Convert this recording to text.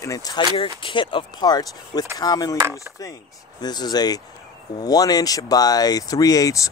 An entire kit of parts with commonly used things. This is a 1 inch by 3/8